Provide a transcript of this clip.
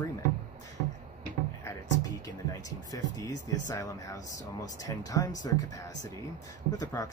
Freemen. At its peak in the 1950s, the asylum housed almost 10 times their capacity, with approximately